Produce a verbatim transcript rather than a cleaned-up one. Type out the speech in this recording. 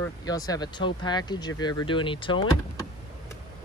You also have a tow package if you ever do any towing.